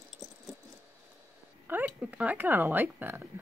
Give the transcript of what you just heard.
I kind of like that.